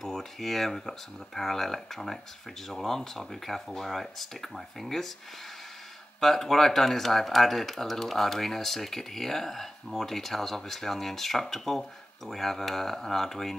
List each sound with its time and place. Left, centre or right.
0.0 s speech: centre
6.2 s speech: centre